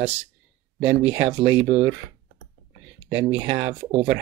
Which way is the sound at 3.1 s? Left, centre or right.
Centre.